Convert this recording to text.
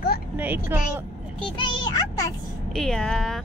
Naiko. Kita di atas. Iya.